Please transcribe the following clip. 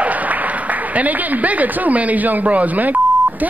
And they getting bigger too, man, these young broads, man.